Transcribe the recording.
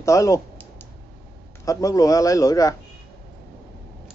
Tới luôn. Hết mức luôn á, lấy lưỡi ra.